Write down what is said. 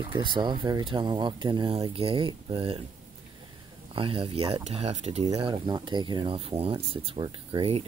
Take this off every time I walked in and out of the gate, but I have yet to have to do that. I've not taken it off once. It's worked great.